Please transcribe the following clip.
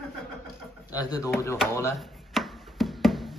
ऐसे दो जो हॉल है।